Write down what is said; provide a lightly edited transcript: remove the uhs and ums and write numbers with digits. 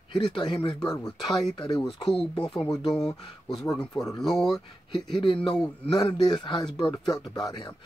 He just thought him and his brother were tight, thought it was cool. Both of them was working for the Lord. He didn't know none of this, how his brother felt about him.